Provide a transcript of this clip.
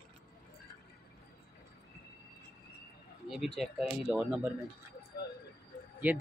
ये भी चेक करें जी लाहौर नंबर में। ये।